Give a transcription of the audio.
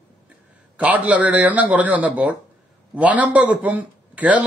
കാട്ടിൽ അവയുടെ എണ്ണം കുറഞ്ഞു വന്നപ്പോൾ വനം വകുപ്പും കേരള